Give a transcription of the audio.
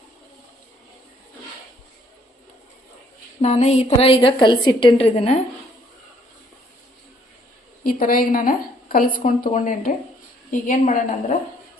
ನಾನು ಈ ಥರ ಈಗ ಕಲಸಿಟ್ಟೇನ್ರಿ ಇದನ್ನು. ಈ ಥರ ಈಗ ನಾನು ಕಲಿಸ್ಕೊಂಡು ತೊಗೊಂಡೇನ್ರಿ. ಈಗೇನು ಮಾಡೋಣ ಅಂದ್ರೆ,